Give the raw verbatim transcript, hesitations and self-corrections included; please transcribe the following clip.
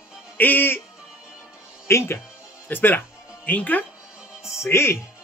Y Inca. Espera, ¿Inca? Sí.